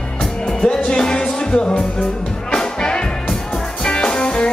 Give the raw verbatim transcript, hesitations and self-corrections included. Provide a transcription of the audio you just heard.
That you used to go through.